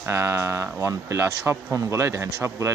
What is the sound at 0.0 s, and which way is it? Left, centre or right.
Speech, right.